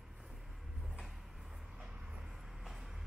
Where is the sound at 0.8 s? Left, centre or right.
Centre.